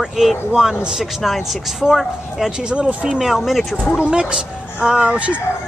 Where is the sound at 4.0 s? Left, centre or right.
Right.